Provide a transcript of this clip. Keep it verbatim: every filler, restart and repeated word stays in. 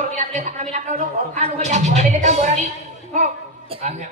हो.